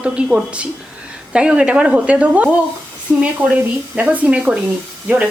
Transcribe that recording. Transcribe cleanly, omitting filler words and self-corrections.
কি করছি। যাই হোক, এটা আবার হতে দেবো, হোক সিমে করে দিই। দেখো সিমে করিনি, জোরে।